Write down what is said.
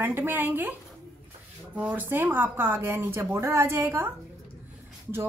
Front में आएंगे और सेम आपका आ गया नीचे बॉर्डर आ जाएगा जो।